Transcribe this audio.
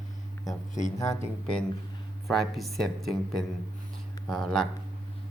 นะศีลห้าจึงเป็น Five Precept จึงเป็นหลัก